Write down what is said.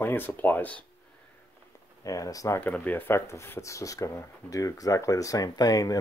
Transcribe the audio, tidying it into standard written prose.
cleaning supplies, and it's not going to be effective. It's just going to do exactly the same thing.